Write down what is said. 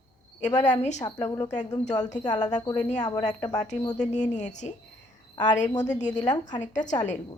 এবারে আমি শাপলাগুলোকে একদম জল থেকে আলাদা করে নিয়ে আবার একটা বাটির মধ্যে নিয়ে নিয়েছি। আর এর মধ্যে দিয়ে দিলাম খানিকটা চালের গুঁড়ো।